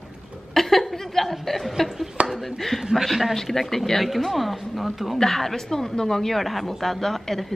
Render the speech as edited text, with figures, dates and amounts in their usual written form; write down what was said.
Det der er den verste hersketeknikken. Det er ikke noe tvang. Det her, hvis noen noen gang gjør det her mot deg, da er det.